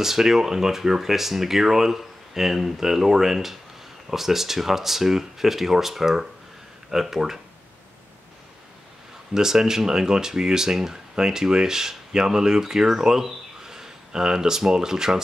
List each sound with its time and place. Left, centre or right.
0.0 s speech: centre
9.3 s speech: centre